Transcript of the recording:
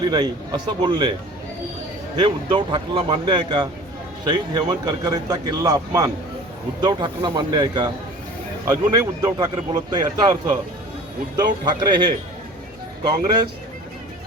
नाही असं बोलणे हे उद्धव ठाकरेंना मान्य आहे का? शहीद हेमंत करकरेचा केलेला अपमान उद्धव ठाकरेंना मान्य आहे का? अजूनही उद्धव ठाकरे बोलत नाही. याचा अर्थ उद्धव ठाकरे हे काँग्रेस.